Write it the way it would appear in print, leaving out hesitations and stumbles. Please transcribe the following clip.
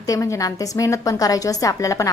ते म्हणजे नांतेस मेहनत पण करायची असते आपल्याला पण.